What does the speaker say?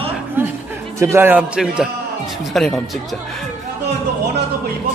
집사님 한번 찍자. 집사님 한번 찍자. 너 원하던 거 입어.